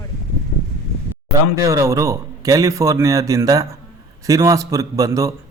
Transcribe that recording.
ರಾಮದೇವರವರು ಕ್ಯಾಲಿಫೋರ್ನಿಯಾದಿಂದ ಶ್ರೀನಿವಾಸಪುರಕ್ಕೆ ಬಂದು.